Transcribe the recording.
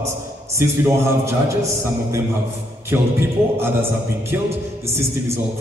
Since we don't have judges, some of them have killed people, others have been killed. The system is all